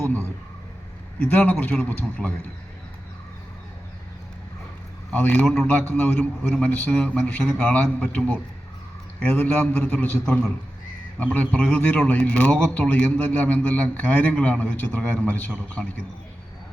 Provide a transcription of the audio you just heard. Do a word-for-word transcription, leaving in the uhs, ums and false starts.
പോകുന്നത്. ഇതാണ് കുറച്ചുകൂടി ബുദ്ധിമുട്ടുള്ള കാര്യം. അത് ഇതുകൊണ്ടുണ്ടാക്കുന്ന ഒരു ഒരു മനുഷ്യന് മനുഷ്യന് കാണാൻ പറ്റുമ്പോൾ ഏതെല്ലാം തരത്തിലുള്ള ചിത്രങ്ങൾ, നമ്മുടെ പ്രകൃതിയിലുള്ള ഈ ലോകത്തുള്ള എന്തെല്ലാം എന്തെല്ലാം കാര്യങ്ങളാണ് ഒരു ചിത്രകാരൻ വരച്ചവിടെ കാണിക്കുന്നത്.